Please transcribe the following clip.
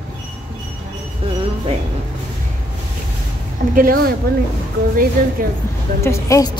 No sé. Es que luego me ponen cositas que hasta Entonces esto.